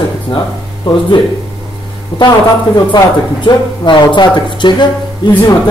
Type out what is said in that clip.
Цена, т.е. вие. Оттам нататък вие отваряте ключа, отваряте ковчега и взимате.